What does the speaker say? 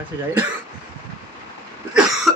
কাছে যাই।